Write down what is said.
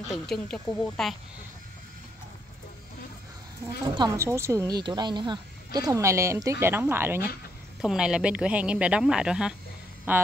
Tượng trưng cho Kubota. Nó có thông số sườn gì chỗ đây nữa ha. Cái thùng này là em Tuyết đã đóng lại rồi nha. Thùng này là bên cửa hàng em đã đóng lại rồi ha.